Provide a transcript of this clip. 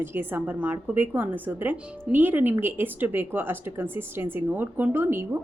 ಮಜ್ಜಿಗೆ ಸಾಂಬಾರು ಮಾಡ್ಕೋಬೇಕು ಅನ್ನಿಸಿದ್ರೆ ನೀರು ನಿಮಗೆ ಎಷ್ಟು ಬೇಕೋ ಅಷ್ಟು ಕನ್ಸಿಸ್ಟೆನ್ಸಿ ನೋಡಿಕೊಂಡು ನೀವು.